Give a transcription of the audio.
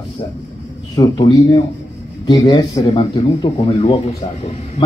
Sottolineo, deve essere mantenuto come luogo sacro.